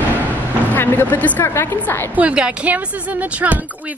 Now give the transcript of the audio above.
Time to go put this cart back inside. We've got canvases in the trunk. We've